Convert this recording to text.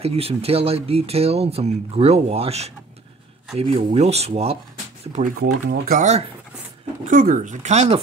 Could use some taillight detail and some grill wash. Maybe a wheel swap. It's a pretty cool looking little car. Cougars, kind of the